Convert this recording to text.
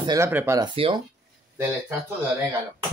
Hacer la preparación del extracto de orégano.